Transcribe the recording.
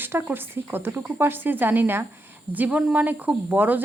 চেষ্টা করছি, কতটুকু পারছি জানি না। জীবন মানে খুব বড়।